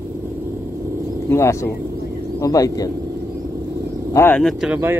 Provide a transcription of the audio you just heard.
Yung aso. Mabait yan. Ah, natrabay.